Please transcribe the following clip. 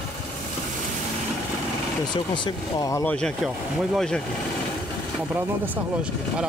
Ver se eu consigo. Ó, a lojinha aqui, ó. Um monte de lojinha aqui. Comprar uma dessas lojas aqui. Para.